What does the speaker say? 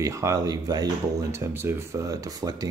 Highly valuable in terms of deflecting.